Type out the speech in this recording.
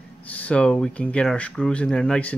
so we can get our screws in there nice and